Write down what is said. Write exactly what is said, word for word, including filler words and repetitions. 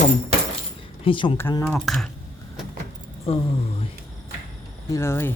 ชม ให้ชมข้างนอกค่ะ เอ้ย นี่เลย